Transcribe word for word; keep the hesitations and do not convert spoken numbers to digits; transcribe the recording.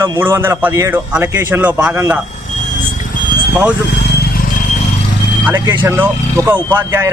మూడు వందల పదిహేడు అలొకేషన్లో భాగంగా స్పౌజ్ అలొకేషన్లో ఒక ఉపాధ్యాయురాలు.